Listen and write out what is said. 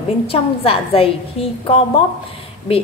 Bên trong dạ dày khi co bóp bị.